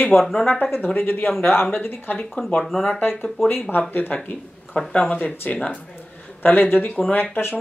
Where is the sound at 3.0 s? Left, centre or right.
Left.